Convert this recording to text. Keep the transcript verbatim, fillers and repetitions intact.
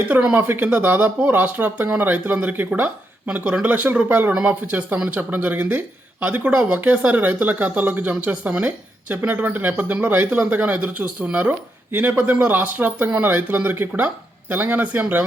రైతు రుణమాఫీ కింద దాదాపు రాష్ట్ర వ్యాప్తంగా ఉన్న రైతులందరికీ కూడా మనకు రెండు లక్షల రూపాయల రుణమాఫీ చేస్తామని చెప్పడం జరిగింది. అది కూడా ఒకేసారి రైతుల ఖాతాల్లోకి జమ చేస్తామని చెప్పినటువంటి నేపథ్యంలో రైతులు ఎంతగానో ఎదురు చూస్తున్నారు. ఈ నేపథ్యంలో రాష్ట్ర వ్యాప్తంగా ఉన్న రైతులందరికీ కూడా తెలంగాణ సీఎం రేవంత్.